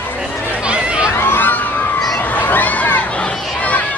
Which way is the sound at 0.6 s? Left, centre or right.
Right.